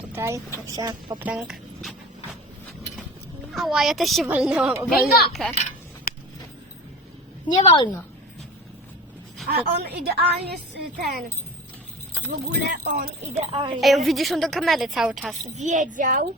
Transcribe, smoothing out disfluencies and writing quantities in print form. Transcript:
Tutaj, tak się popręk. Ała, ja też się walnęłam o walnękę. Nie wolno. A on idealnie ten. W ogóle on idealnie Ej, widzisz, on do kamery cały czas. wiedział.